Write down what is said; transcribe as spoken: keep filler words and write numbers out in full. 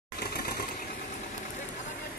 (no speech)